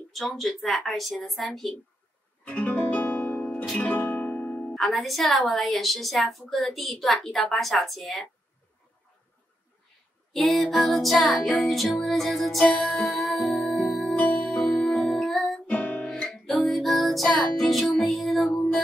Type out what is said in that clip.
中指在二弦的3品。好，那接下来我来演示一下副歌的第一段，1到8小节。爷爷泡的茶，忧郁症为了叫做家。陆羽泡的茶，听说每天都不。